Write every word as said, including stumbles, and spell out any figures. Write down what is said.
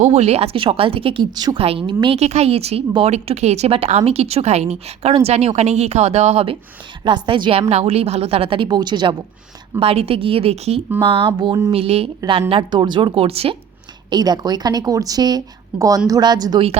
বলে আজকে সকাল থেকে কিচ্ছু খাইনি। মেয়েকে খাইয়েছি, বর একটু খেয়েছে, বাট আমি কিচ্ছু খাইনি, কারণ জানি ওখানে গিয়ে খাওয়া দাওয়া হবে। রাস্তায় জ্যাম না হলেই ভালো, তাড়াতাড়ি পৌঁছে যাব। বাড়িতে গিয়ে দেখি মা বোন মিলে রান্নার তোড়জোড় করছে। এই দেখো, এখানে করছে গন্ধরাজ দই।